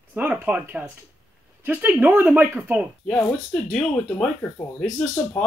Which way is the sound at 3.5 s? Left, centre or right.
Centre.